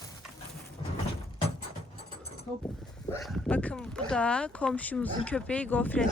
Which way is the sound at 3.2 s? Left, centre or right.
Centre.